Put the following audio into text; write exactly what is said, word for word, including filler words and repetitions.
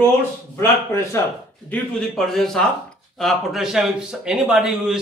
Controls blood pressure due to the presence of uh, potassium. If anybody who is